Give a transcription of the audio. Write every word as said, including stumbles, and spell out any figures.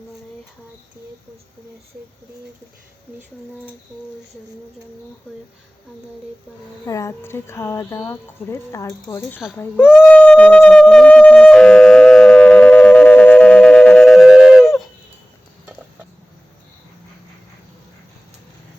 মারায় হাত দিয়ে পোষ বেড়াচ্ছে গুড়ি গুড়ি সোনার পোষ জন্ম জন্ম হয়ে আগারে পাড়ারে। রাত্রে খাওয়া দাওয়া করে তারপরে সবাই সকলেই যখন শুয়ে পড়ে, তারপরে কিন্তু পোষ।